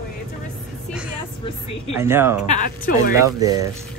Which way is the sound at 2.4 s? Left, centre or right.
Left.